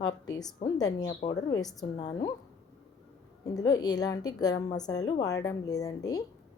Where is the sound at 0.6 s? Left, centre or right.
Centre.